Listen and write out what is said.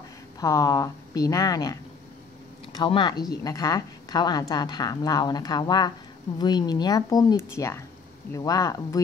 พอปีหน้าเนี่ย เขามาอีกนะคะ เขาอาจจะถามเรานะคะว่า Вы меня помните หรือว่า Вы